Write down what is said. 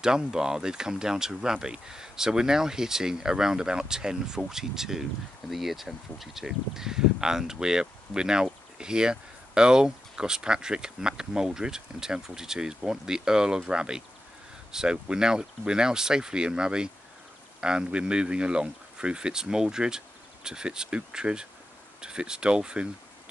Dunbar, they've come down to Raby. So we're now hitting around about 1042, in the year 1042. And we're now here. Earl Gospatrick Mac Maldred in 1042 is born, the Earl of Raby. So we're now safely in Raby, and we're moving along through Fitzmaldred to Fitz Uhtred to Fitzdolphin.